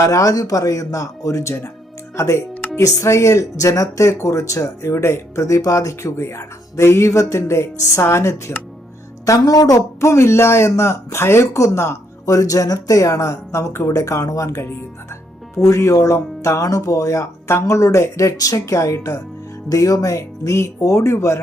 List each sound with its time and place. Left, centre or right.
0.0 s speech: left
9.2 s speech: left